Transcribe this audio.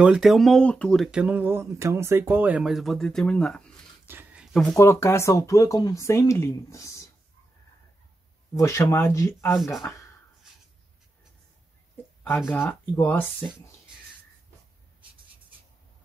Ele tem uma altura que eu não sei qual é, mas eu vou determinar. Eu vou colocar essa altura como 100 milímetros. Vou chamar de H. H igual a 100.